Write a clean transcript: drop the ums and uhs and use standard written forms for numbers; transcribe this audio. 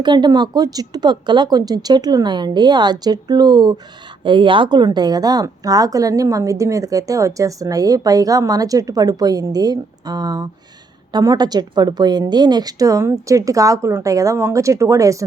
ఎందుకంటే మాకు చుట్టుపక్కల కొంచెం చెట్లు ఉన్నాయండి. ఆ చెట్లు ఈ ఆకులు ఉంటాయి కదా, ఆకులన్నీ మా మిద్ది మీదకైతే వచ్చేస్తున్నాయి. పైగా మన చెట్టు పడిపోయింది, టమోటా చెట్టు పడిపోయింది. నెక్స్ట్ చెట్టుకి ఆకులు ఉంటాయి కదా, వంగ చెట్టు కూడా వేస్తున్నాం.